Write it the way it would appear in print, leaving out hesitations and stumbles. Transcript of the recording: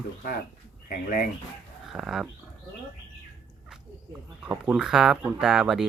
สุขภาพแข็งแรง ครับ ขอบคุณครับ คุณตาสวัสดี